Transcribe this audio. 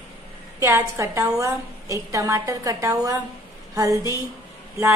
प्याज कटा हुआ, एक टमाटर कटा हुआ, हल्दी, लाल।